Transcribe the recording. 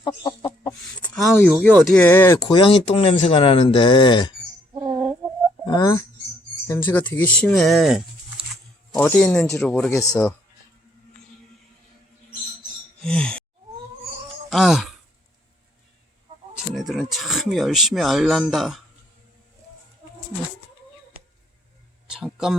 아, 여기 어디에 고양이 똥 냄새가 나는데. 어? 냄새가 되게 심해. 어디에 있는지를 모르겠어. 아, 쟤네들은 참 열심히 알란다. 잠깐만.